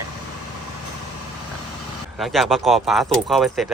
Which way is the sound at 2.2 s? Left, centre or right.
Centre.